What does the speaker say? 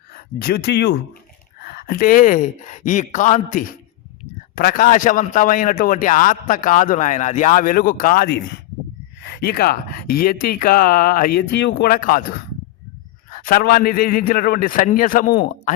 జ్యోతియు అంటే ఈ కాంతి, ప్రకాశవంతమైనటువంటి ఆత్మ కాదు నాయన, అది ఆ వెలుగు కాదు ఇది. ఇక యతియు కూడా కాదు. సర్వాన్ని త్యజించినటువంటి సన్యాసము.